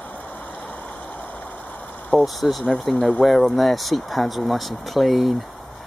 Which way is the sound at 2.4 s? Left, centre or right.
Centre.